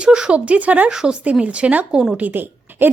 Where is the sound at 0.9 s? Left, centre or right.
Centre.